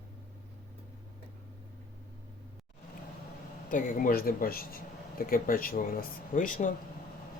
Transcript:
Так як можете бачити, таке печиво у нас вийшло.